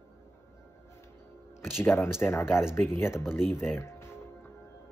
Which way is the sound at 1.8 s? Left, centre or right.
Left.